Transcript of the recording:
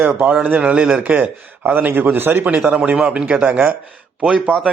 பாழடைஞ்ச நிலையில் இருக்குது, அதை நீங்கள் கொஞ்சம் சரி பண்ணி தர முடியுமா அப்படின்னு கேட்டாங்க. போய் பார்த்தேன்.